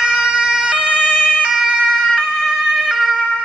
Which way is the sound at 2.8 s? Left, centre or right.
Centre.